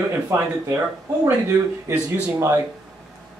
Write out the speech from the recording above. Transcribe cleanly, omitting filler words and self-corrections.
And find it there. Or what I can do is using my